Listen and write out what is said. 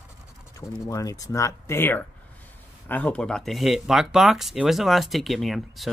21, it's not there. I hope we're about to hit. BarkBox, it was the last ticket, man. So